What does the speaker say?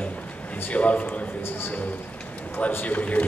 You see a lot of familiar faces, so glad to see everybody here.